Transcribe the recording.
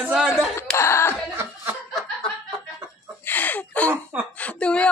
Soda. তুমি।